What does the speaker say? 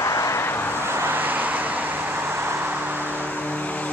(no speech)